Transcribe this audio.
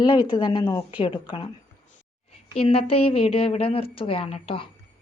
വിത്ത് തന്നെ നോക്കിയെടുക്കണം. ഇന്നത്തെ ഈ വീഡിയോ ഇവിടെ നിർത്തുകയാണ് കേട്ടോ.